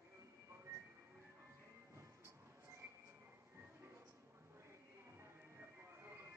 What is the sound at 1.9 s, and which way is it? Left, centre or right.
Train, right.